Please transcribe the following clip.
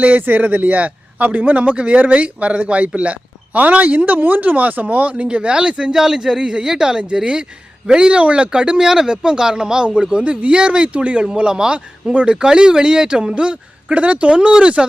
வேலையே செய்கிறது இல்லையா அப்படிங்கும்போது நமக்கு வியர்வை வர்றதுக்கு வாய்ப்பு இல்லை. ஆனால் இந்த 3 மாதமும் நீங்கள் வேலை செஞ்சாலும் சரி செய்யட்டாலும் சரி, வெளியில் உள்ள கடுமையான வெப்பம் காரணமாக உங்களுக்கு வந்து வியர்வை துளிகள் மூலமாக உங்களுடைய கழிவு வெளியேற்றம் வந்து கிட்டத்தட்ட 90%